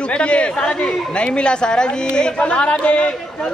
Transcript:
नहीं मिला सारा जी। सारा जी।